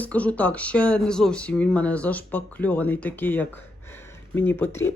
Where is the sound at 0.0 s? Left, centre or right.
Centre.